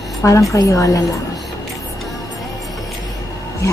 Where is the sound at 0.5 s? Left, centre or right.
Left.